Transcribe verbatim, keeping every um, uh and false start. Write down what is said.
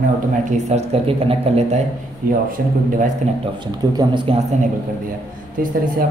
Automatically search करके connect कर लेता है ये option, quick device connect option, क्योंकि हमने इसको यहाँ से इनेबल कर दिया। तो इस तरह से आप।